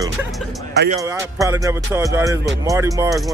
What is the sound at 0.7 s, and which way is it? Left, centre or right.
Speech, right.